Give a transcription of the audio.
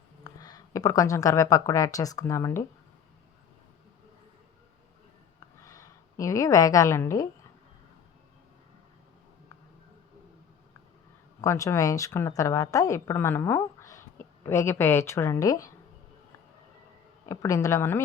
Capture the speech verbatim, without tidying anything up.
ఇప్పుడు కొంచెం కరివేపాకు కూడా యాడ్ చేసుకుందామండి. ఇవి వేగాలండి. కొంచెం వేయించుకున్న తర్వాత ఇప్పుడు మనము వేగిపోయాయి చూడండి. ఇప్పుడు ఇందులో మనం